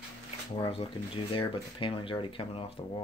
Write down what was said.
Or I was looking to do there, but the paneling's already coming off the wall.